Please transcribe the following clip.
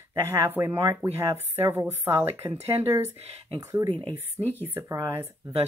The halfway mark, we have several solid contenders, including a sneaky surprise, the